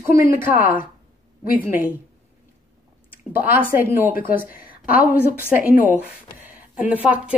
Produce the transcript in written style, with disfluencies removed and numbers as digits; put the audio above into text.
Come in the car with me. But I said no because I was upset enough, and the fact